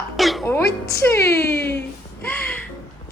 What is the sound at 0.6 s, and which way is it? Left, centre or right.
Speech, left.